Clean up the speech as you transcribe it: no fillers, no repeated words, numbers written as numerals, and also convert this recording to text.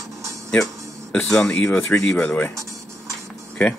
Yep, this is on the Evo 3D, by the way. Okay.